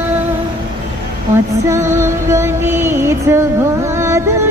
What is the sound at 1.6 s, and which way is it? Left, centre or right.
Music, centre.